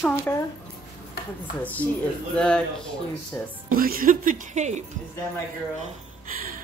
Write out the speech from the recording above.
Tonka. Look at this. She is the cutest. Look at the cape. Is that my girl?